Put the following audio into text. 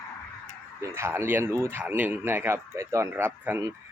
เป็นฐานเรียนรู้ฐานหนึ่งนะครับ ไปต้อนรับท่าน